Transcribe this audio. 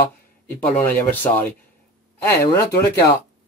il pallone agli avversari. È un allenatore che ha